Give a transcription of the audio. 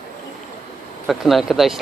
Bakın arkadaşlar.